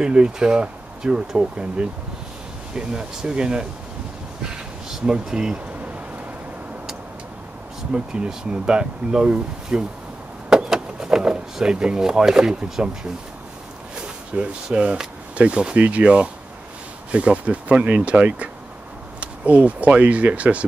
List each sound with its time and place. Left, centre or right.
0.0 s speech: centre
7.9 s speech: centre
10.5 s vehicle: centre
13.9 s speech: centre